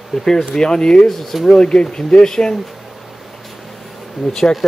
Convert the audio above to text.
It appears to be unused. It's in really good condition. Let me check